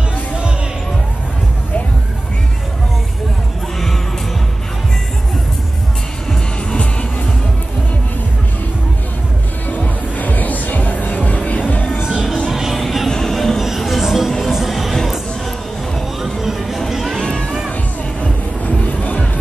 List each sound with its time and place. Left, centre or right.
9.8 s music: left
12.0 s music: centre
13.6 s music: centre
16.2 s music: centre
17.2 s music: left
18.2 s music: left